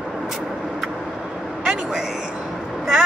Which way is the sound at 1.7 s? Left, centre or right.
Centre.